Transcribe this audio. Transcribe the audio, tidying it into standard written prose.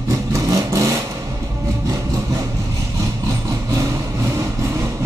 (no speech)